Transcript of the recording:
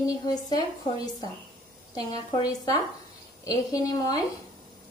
এইখিনি হৈছে খৰিচা, টেঙা খৰিচা। এইখিনি মই